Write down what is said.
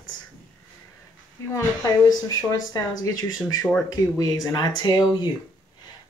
You want to play with some short styles, get you some short cute wigs. And I tell you,